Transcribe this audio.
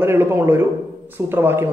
വളരെ എളുപ്പമുള്ളൊരു സൂത്രവാക്യം.